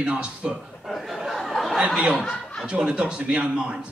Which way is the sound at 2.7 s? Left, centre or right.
Right.